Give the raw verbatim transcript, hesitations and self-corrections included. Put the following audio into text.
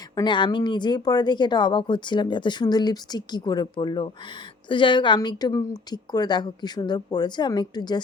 মানে আমি নিজেই পরে দেখে এটা অবাক হচ্ছিলাম যে এত সুন্দর লিপস্টিক কী করে পরলো। তো যাই হোক, আমি একটু ঠিক করে দেখো কী সুন্দর পরেছে, আমি একটু জাস্ট।